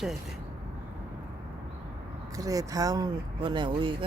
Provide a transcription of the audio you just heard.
돼. 그래 다음번에 오이가.